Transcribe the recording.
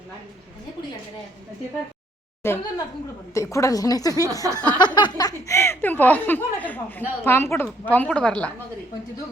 ते कुठं नाही तुम्ही फॉर्म कुठं भरला?